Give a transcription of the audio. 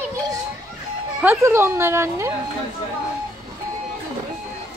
Puzzle onlar anne.